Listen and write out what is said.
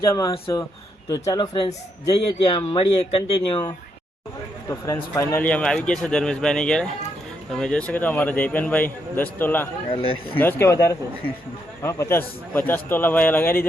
મજામાં હશો. તો ચાલો ફ્રેન્ડ્સ, જઈએ ત્યાં, મળીએ કન્ટિન્યુ. તો ફ્રેન્ડ્સ, ફાઇનલી અમે આવી ગયા છે ધર્મેશભાઈની ઘરે. તમે જોઈ શકો છો, અમારા જયપેનભાઈ 10 તોલા, 10 કે વધારે છે? હા, 50 તોલા ભાઈ લગાવી દીધો.